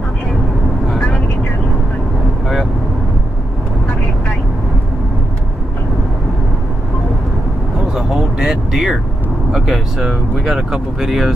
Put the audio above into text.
Okay. I'm going to get dressed real quick. Oh, yeah. Okay, bye. That was a whole dead deer. We got a couple videos.